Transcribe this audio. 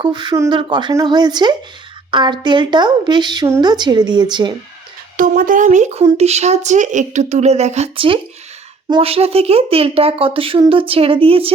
খুব সুন্দর কষানো হয়েছে আর তেলটাও বেশ সুন্দর ছেড়ে দিয়েছে। তোমাদের আমি খুন্তির সাহায্যে একটু তুলে দেখাচ্ছি মশলা থেকে তেলটা কত সুন্দর ছেড়ে দিয়েছে।